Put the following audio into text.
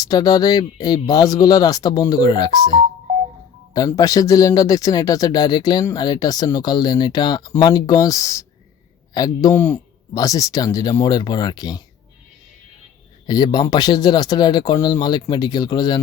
রাস্তাটারে এই বাসগুলো রাস্তা বন্ধ করে রাখছে। ডান পাশের যে লেনটা দেখছেন এটা হচ্ছে ডাইরেক্ট লেন, আর এটা হচ্ছে লোকাল লেন। এটা মানিকগঞ্জ একদম বাস স্ট্যান্ড, যেটা মোড়ের পর আর কি। এই যে বাম পাশের যে রাস্তাটা, এটা কর্নেল মালিক মেডিকেল কলেজ।